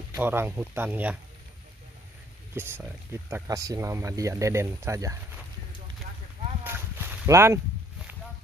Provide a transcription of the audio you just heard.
Orang hutan ya. Kita kasih nama dia Deden saja. Pelan.